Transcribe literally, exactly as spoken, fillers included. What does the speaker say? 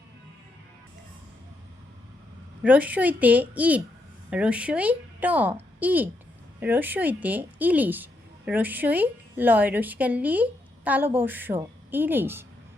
রস্যইতে ইট, রস্যই ট ইট। রস্যইতে ইলিশ, রস্যই লয় রস্কাল্লি তালবস্য ইলিশ।